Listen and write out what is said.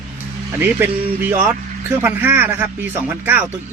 อันนี้เป็น Vios เครื่อง1,500นะครับ ปี 2009 ตัว